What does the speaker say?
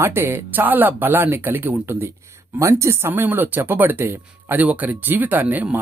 మాటే చాలా బలాన్ని కలిగి ఉంటుంది. మంచి సమయంలో చెప్పబడితే అది ఒకరి జీవితాన్నే.